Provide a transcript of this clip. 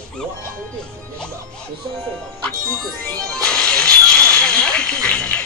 国啊，抽电子烟的13岁到17岁的青少年，从2017年呢。